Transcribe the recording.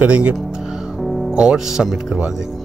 करेंगे और सबमिट करवा देंगे।